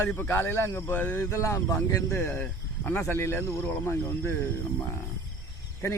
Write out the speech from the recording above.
அது இப்போ காலையில் அங்கே இப்போ இதெல்லாம் இப்போ அங்கேருந்து அண்ணா சாலையிலேருந்து ஊர்வலமாக இங்கே வந்து நம்ம.